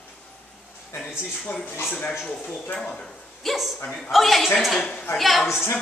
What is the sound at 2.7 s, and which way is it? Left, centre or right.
Speech, centre.